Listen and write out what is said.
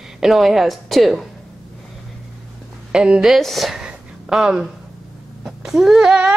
It only has 2. And this,